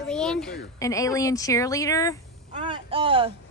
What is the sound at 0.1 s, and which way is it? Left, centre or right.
Speech, centre.